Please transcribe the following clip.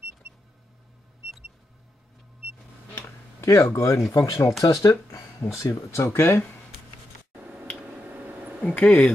Okay, I'll go ahead and functional test it. We'll see if it's okay. Okay,